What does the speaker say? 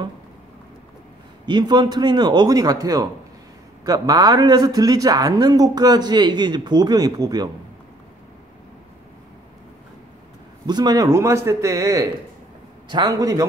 Infantry는 어근이 같아요. 그러니까 말을 해서 들리지 않는 곳까지의 이게 이제 보병이 보병. 무슨 말이냐? 로마 시대 때 장군이